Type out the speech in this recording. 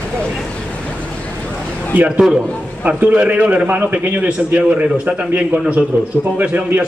Y Arturo Herrero, el hermano pequeño de Santiago Herrero, está también con nosotros. Supongo que será un día.